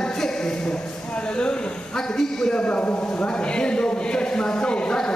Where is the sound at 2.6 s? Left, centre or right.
Left.